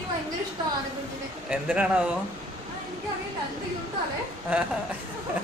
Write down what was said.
ഭയങ്കര ഇഷ്ടമാണ് ആനക്കുഞ്ഞിനെ. എന്തിനാണാവോ? എനിക്കറിയില്ല, എന്ത് ക്യൂട്ടാലേ.